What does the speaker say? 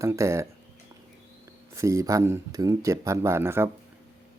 ตั้งแต่ 4,000 ถึง 7,000 บาทนะครับ